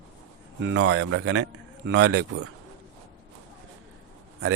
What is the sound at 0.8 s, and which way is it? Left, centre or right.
Speech, right.